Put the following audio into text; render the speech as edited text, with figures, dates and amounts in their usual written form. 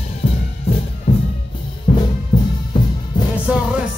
Eso.